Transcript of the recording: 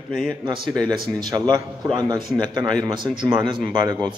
Etmeyi nasip eylesin inşallah. Kur'an'dan, sünnetten ayırmasın. Cumanız mübarek olsun.